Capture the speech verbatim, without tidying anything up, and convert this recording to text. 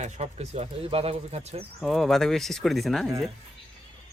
হ্যাঁ, সব কিছু আছে। ওই যে বাঁধাকপি খাচ্ছে। ও, বাঁধাকপি শেষ করে দিছে না এই যে।